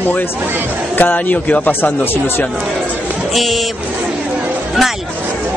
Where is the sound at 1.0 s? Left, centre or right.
Left.